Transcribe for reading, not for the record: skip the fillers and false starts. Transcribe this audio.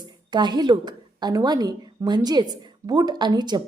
काही लोक अनवाणी म्हणजेच बूट आणि चप्पल.